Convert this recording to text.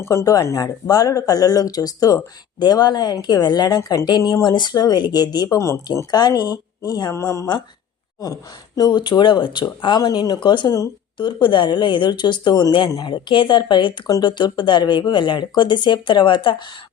అనుకుంటూ అన్నాడు. బాలుడు కళ్ళల్లోకి చూస్తూ, దేవాలయానికి వెళ్ళడం కంటే నీ మనసులో వెలిగే దీపం ముఖ్యం. కానీ నీ అమ్మమ్మ నువ్వు చూడవచ్చు. ఆమె నిన్ను కోసం తూర్పు దారిలో ఎదురు చూస్తూ ఉంది అన్నాడు. కేదార్ పరిగెత్తుకుంటూ తూర్పు దారి వైపు వెళ్ళాడు. కొద్దిసేపు తర్వాత.